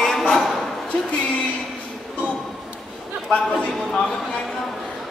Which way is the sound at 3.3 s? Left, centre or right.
Left.